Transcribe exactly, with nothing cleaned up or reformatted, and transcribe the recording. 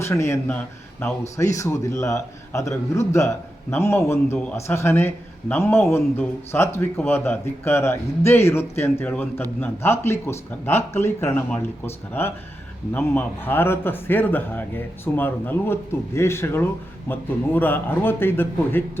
ಶೋಷಣೆಯನ್ನು ನಾವು ಸಹಿಸುವುದಿಲ್ಲ. ಅದರ ವಿರುದ್ಧ ನಮ್ಮ ಒಂದು ಅಸಹನೆ, ನಮ್ಮ ಒಂದು ಸಾತ್ವಿಕವಾದ ಧಿಕ್ಕಾರ ಇದ್ದೇ ಇರುತ್ತೆ ಅಂತ ಹೇಳುವಂಥದ್ದನ್ನ ದಾಖಲಿಕೋಸ್ಕರ ದಾಖಲೀಕರಣ ಮಾಡಲಿಕ್ಕೋಸ್ಕರ ನಮ್ಮ ಭಾರತ ಸೇರಿದ ಹಾಗೆ ಸುಮಾರು ನಲವತ್ತು ದೇಶಗಳು ಮತ್ತು ನೂರ ಅರವತ್ತೈದಕ್ಕೂ ಹೆಚ್ಚು.